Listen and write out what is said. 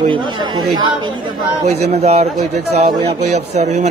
कोई जिम्मेदार, कोई जज साहब या कोई अफसर ह्यूमन।